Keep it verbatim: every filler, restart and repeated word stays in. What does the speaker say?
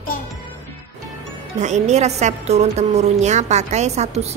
Nah, ini resep turun-temurunnya pakai satu.